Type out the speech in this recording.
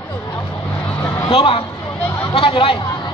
Được không ạ? Các anh vào đây.